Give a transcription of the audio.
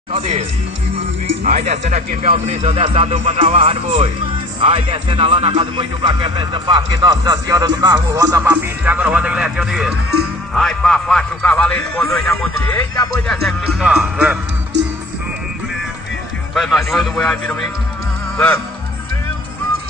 Aí descendo aqui, autoriza dessa dupla travada do boi. Aí descendo lá na casa do boi do Plaqué, presta Parque Nossa Senhora do Carmo, roda pra pista, agora roda Guilherme Dionísio. Aí pra faixa o cavaleiro com dois na mão direita, boi desce aqui, Zero. Fernandinho do boi aí, Pirumi. Zero.